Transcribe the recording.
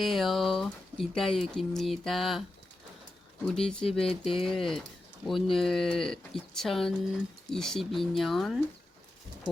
안녕하세요. 이다육입니다. 우리 집 애들 오늘 2022년.